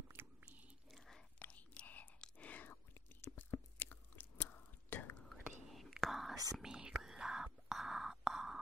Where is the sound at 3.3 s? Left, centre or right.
Left.